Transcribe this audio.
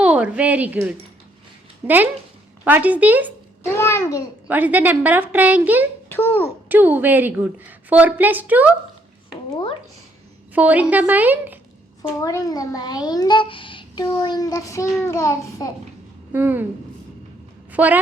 4. Very good. Then what is this? Triangle. What is the number of triangle? 2. 2. Very good. 4 plus 2? 4. 4 in the mind? 4 in the mind, 2 in the fingers. 4.